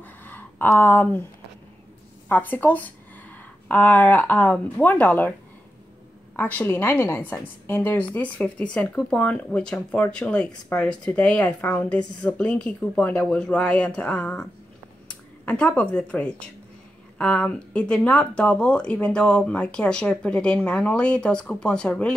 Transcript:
Popsicles are $1, actually 99 cents. And there's this 50-cent coupon, which unfortunately expires today. I found this is a Blinky coupon that was right on top of the fridge. It did not double, even though my cashier put it in manually. Those coupons are really